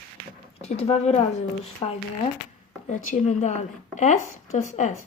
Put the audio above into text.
Te dwa wyrazy już fajne. Lecimy dalej. S to jest S.